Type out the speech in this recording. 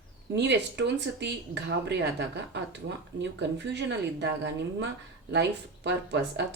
ನೀವು ಎಷ್ಟೊಂದು ಸತಿ ಗಾಬರಿ ಆದಾಗ ಅಥವಾ ನೀವು ಕನ್ಫ್ಯೂಷನಲ್ಲಿದ್ದಾಗ ನಿಮ್ಮ ಲೈಫ್ ಪರ್ಪಸ್ ಅಥವಾ.